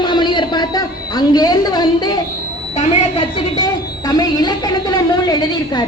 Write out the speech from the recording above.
மாமுனிவர் பார்த்தா அங்கேருந்து வந்து தமிழை கத்துக்கிட்டு தமிழ் இலக்கணத்துல நூல் எழுதியிருக்காரு.